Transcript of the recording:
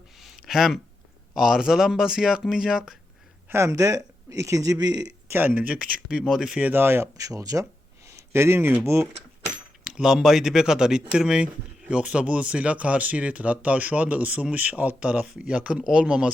Hem arıza lambası yakmayacak hem de ikinci bir kendimce küçük bir modifiye daha yapmış olacağım. Dediğim gibi bu lambayı dibe kadar ittirmeyin. Yoksa bu ısıyla karşı iletir. Hatta şu anda ısınmış alt taraf yakın olmaması.